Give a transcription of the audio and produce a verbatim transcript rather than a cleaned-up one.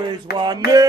It's one nil.